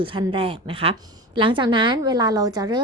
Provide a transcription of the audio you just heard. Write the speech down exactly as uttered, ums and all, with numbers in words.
ขั้นแรกนะคะ หลังจากนั้นเวลาเราจะเริ่ม